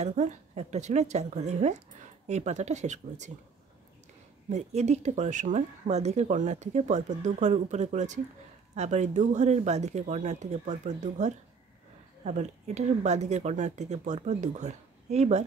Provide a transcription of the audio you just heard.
ঘর, একটা ছেড়ে 4 ঘর, এইভাবে এই পাতাটা শেষ করেছি। এবার এদিকটা করার সময় বাঁদিকের কর্নার থেকে পরপর 2 ঘর উপরে করেছি, আবার এই 2 ঘরের বাঁদিকের কর্নার থেকে পরপর 2 ঘর, আবার এটার বাঁদিকের কর্নার থেকে পরপর 2 ঘর। এইবার।